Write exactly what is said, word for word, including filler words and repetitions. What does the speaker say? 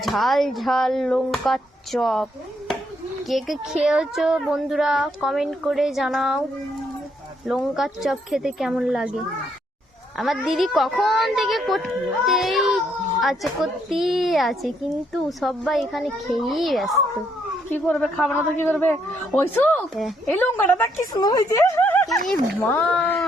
ঝাল ঝাল লঙ্কার চপ কে কে খেয়েছো বন্ধুরা কমেন্ট করে জানাও লঙ্কার চপ খেতে কেমন লাগে। আমার দিদি কখন থেকে করতেই আছে করতেই আছে, কিন্তু সবাই এখানে খেয়েই ব্যস্ত। কি করবে, খাবে না তো কি করবে? ওই সুখ, হ্যাঁ। এই লঙ্কাটা দেখ কি সুন্দর হয়েছে। এ মা।